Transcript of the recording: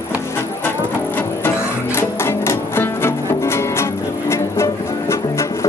(no speech)